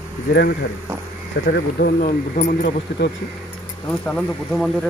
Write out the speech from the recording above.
ଜିରାଙ୍ଗଠାରେ। ସେଠାରେ ବୁଦ୍ଧ ମନ୍ଦିର ଅବସ୍ଥିତ ଅଛି। ତେଣୁ ଚାଲନ୍ତୁ ବୁଦ୍ଧ ମନ୍ଦିରରେ।